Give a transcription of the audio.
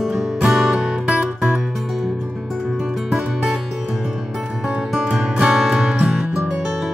(no speech)